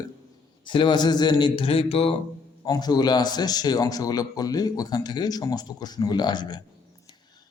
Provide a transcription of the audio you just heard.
সিলেবাসে যে নির্ধারিত অংশগুলো আছে, সেই অংশগুলো পড়লেই ওখান থেকে সমস্ত কোশ্চেনগুলো আসবে।